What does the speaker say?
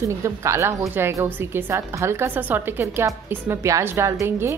एकदम काला हो जाएगा। उसी के साथ हल्का सा सौटे करके आप इसमें प्याज डाल देंगे।